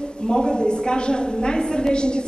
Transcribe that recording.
Мога да изкажа най-сърдечните.